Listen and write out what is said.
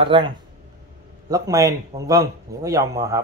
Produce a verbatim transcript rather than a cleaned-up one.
Răng, Luxman vân vân, những cái dòng mà hợp.